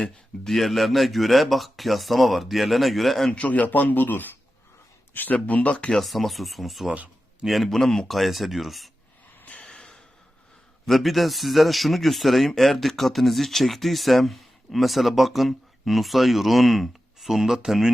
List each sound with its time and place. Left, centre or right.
0.4 s speech: centre
3.3 s speech: left
5.9 s speech: centre
9.4 s snort: left
9.6 s snort: centre
10.8 s speech: centre